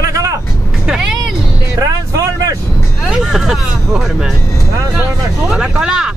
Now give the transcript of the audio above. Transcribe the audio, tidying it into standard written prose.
Kolla, kolla! Transformers! Transformer. Transformers! Kolla, kolla!